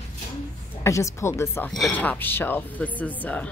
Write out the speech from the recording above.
I just pulled this off the top shelf. This is